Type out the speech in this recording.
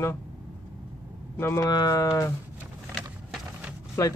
Ng mga flight.